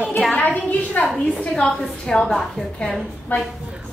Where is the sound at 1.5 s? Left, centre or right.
Centre.